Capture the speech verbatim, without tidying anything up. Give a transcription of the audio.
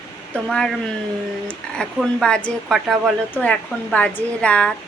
তোমার এখন বাজে কটা বলো তো? এখন বাজে রাত।